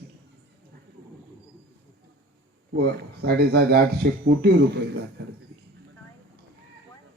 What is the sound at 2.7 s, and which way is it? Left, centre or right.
Speech, right.